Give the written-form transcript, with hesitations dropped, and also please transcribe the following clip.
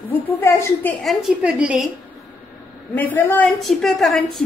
Vous pouvez ajouter un petit peu de lait, mais vraiment un petit peu par un petit